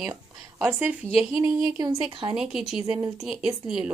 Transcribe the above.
और सिर्फ यही नहीं है कि उनसे खाने की चीज़ें मिलती हैं इसलिए।